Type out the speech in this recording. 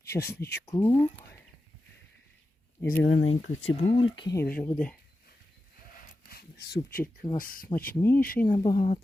Часничку і зелененької цибульки, і вже буде супчик у нас смачніший набагато.